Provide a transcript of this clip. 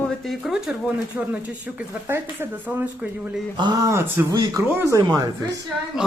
Ловити ікру червону, чорну чи щуки, звертайтеся до Солнишко Юлії. А, це ви ікрою займаєтесь? Звичайно.